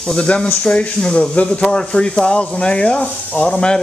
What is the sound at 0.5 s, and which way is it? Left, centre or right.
Speech, left.